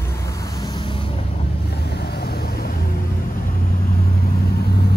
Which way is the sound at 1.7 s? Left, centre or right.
Left.